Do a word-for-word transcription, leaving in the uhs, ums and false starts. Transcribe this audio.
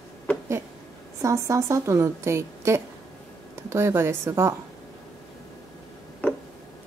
で、さっさっさっと塗っていって、例えばですが。